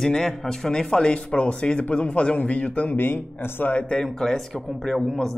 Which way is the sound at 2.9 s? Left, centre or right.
Left.